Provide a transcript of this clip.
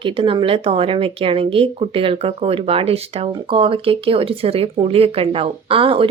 നമ്മൾ തോരൻ വെക്കുകയാണെങ്കിൽ കുട്ടികൾക്കൊക്കെ ഒരുപാട് ഇഷ്ടമാവും. കോവയ്ക്കൊക്കെ ഒരു ചെറിയ പുളിയൊക്കെ ഉണ്ടാവും. ആ ഒരു